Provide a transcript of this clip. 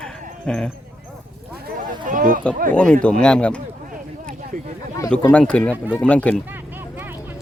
เออ ปลาดุกครับโอ้มีตัวงามครับ ปลาดุกกำลังขึ้นครับปลาดุกกำลังขึ้น